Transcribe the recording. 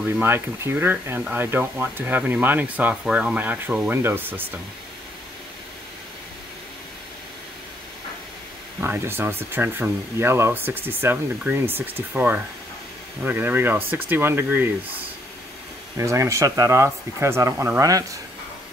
Be my computer, and I don't want to have any mining software on my actual Windows system. I just noticed it turned from yellow 67 to green 64. Look, there we go, 61 degrees. Anyways, I'm going to shut that off because I don't want to run it.